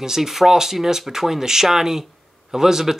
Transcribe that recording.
You can see frostiness between the shiny Elizabeth